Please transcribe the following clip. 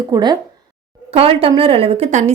கூட 1/4 டம்ளர் அளவுக்கு தண்ணி.